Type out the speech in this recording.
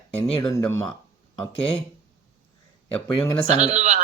എന്നെ ഇടും എന്റെ ഉമ്മ. ഓക്കെ, എപ്പോഴും ഇങ്ങനെ അതൊന്നും.